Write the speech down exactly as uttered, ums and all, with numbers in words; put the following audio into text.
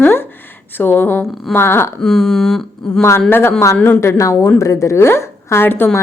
So మా మా అన్నగా మా అన్న ఉంటాడు, నా ఓన్ బ్రదరు, ఆడితో.